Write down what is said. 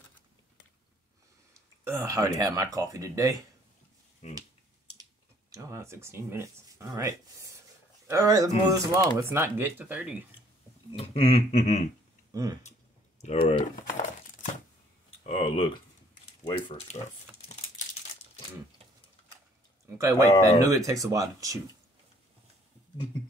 I already had my coffee today. Oh, wow, 16 minutes. All right. All right, let's move this along. Let's not get to 30. All right. Oh, look. Wafer stuff. Okay, wait. That nougat takes a while to chew.